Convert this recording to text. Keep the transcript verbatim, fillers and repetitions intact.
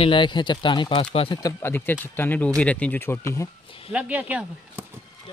लायक है, चट्टानें पास पास हैं, तब अधिकतर चट्टानें डूबी रहती हैं जो छोटी हैं। लग गया क्या?